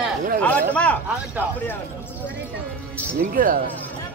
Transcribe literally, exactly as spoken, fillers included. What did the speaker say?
ஆகட்டுமா? ஆகட்டும். எங்க?